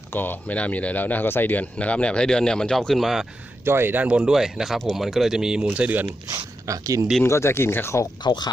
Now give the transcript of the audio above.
ก็ไม่น่ามีอะไรแล้วนะก็ไส้เดือนนะครับเนี่ยไส้เดือนเนี่ยมันชอบขึ้นมาย่อยด้านบนด้วยนะครับผมมันก็เลยจะมีมูลไส้เดือน กลิ่นดินก็จะกลิ่นค